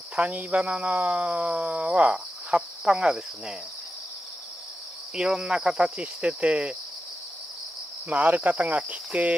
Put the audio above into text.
タニーバナナは葉っぱがですね、いろんな形してて、ある方が奇形。